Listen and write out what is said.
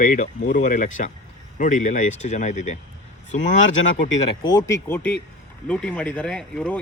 Paid 3.5 lakh. ನೋಡಿ, ಇಲ್ಲೆಲ್ಲ ಎಷ್ಟು ಜನ ಇದಿದೆ, ಸುಮಾರು ಜನ ಕೊಟ್ಟಿದ್ದಾರೆ. ಕೋಟಿ ಕೋಟಿ ಲೂಟಿ ಮಾಡಿದ್ದಾರೆ ಇವರು.